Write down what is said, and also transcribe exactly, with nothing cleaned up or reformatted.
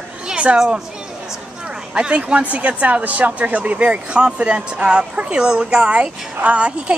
Yeah, so he's, he's doing all right. I think once he gets out of the shelter, he'll be a very confident, uh, perky little guy. Uh, he came.